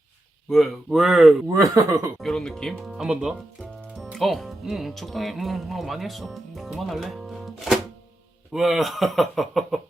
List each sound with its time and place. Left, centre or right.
0.5 s speech: centre
1.5 s speech: right
2.2 s speech: centre
2.9 s speech: centre
4.0 s speech: centre